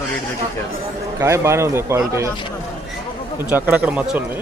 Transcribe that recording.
కాయ బాగానే ఉంది క్వాలిటీ, కొంచెం అక్కడక్కడ మచ్చ ఉన్నాయి.